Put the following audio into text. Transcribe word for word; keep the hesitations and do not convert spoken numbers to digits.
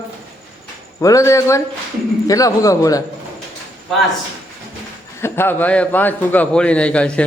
બોલો તો એકવાર, કેટલા ફુગા ફોડ્યા? પાંચ. હા ભાઈ, પાંચ ફુગા ફોડી નાખ્યા છે.